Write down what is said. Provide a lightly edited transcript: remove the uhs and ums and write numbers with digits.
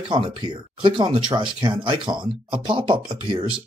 Icon appear. Click on the trash can icon. A pop-up appears.